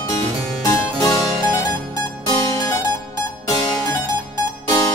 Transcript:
(no speech)